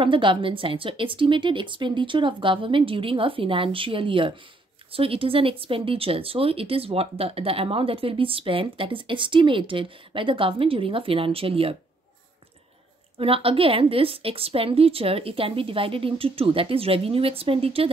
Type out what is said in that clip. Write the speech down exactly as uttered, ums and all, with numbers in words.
From the government side. So estimated expenditure of government during a financial year. So it is an expenditure. So it is what the, the amount that will be spent, that is estimated by the government during a financial year. Now again, this expenditure, it can be divided into two, that is revenue expenditure.